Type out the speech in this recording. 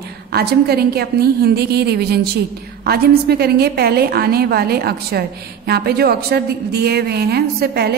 आज हम करेंगे अपनी हिंदी की रिवीजन शीट। आज हम इसमें करेंगे पहले आने वाले अक्षर। यहाँ पे जो अक्षर दिए हुए हैं उससे पहले।